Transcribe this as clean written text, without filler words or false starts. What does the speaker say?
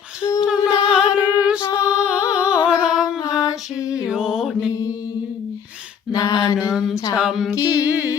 주 나를 사랑하시오니 나는 참.